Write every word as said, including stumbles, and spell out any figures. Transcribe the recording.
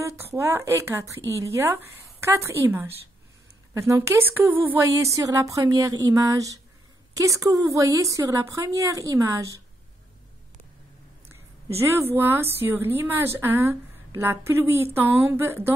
trois et quatre. Il y a quatre images. Maintenant, qu'est-ce que vous voyez sur la première image? Qu'est-ce que vous voyez sur la première image? Je vois sur l'image un, la pluie tombe.